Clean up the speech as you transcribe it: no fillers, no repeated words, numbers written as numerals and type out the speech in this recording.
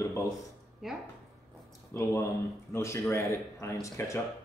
Bit of both. Yeah. Little no sugar added Heinz ketchup.